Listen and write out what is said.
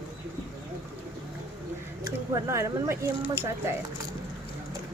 กินขวดหน่อยแล้วมันไม่อิ่มไม่สะใจ